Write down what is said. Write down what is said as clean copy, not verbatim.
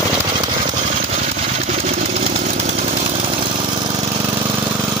(no speech)